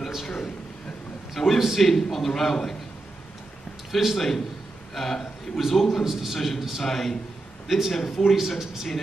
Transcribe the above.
But it's true. So we've said on the rail link, firstly, it was Auckland's decision to say, let's have a 46%